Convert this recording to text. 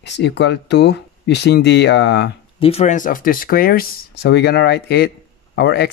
Is equal to, using the difference of the squares, so we're gonna write it, our x.